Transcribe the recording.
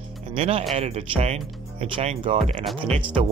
And then I added a chain, a chain guard, and I connected the